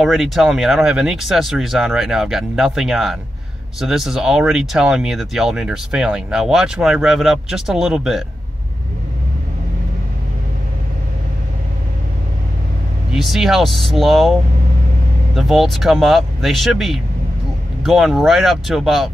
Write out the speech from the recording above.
Already telling me, and I don't have any accessories on right now, I've got nothing on. So this is already telling me that the alternator's failing. Now watch when I rev it up just a little bit. You see how slow the volts come up? They should be going right up to about